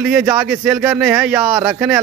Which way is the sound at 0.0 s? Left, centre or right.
Centre.